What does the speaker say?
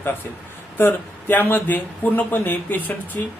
असेल, तर त्यामध्ये पूर्णपणे पेशंटची.